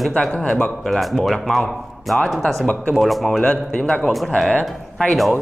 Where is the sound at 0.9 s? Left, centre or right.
Centre.